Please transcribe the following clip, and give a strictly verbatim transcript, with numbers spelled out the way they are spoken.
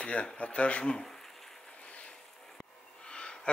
Я отожму.